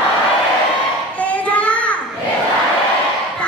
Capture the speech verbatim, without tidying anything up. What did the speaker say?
သေချာလား။